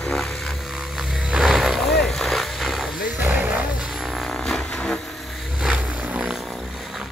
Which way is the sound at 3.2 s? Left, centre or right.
Right.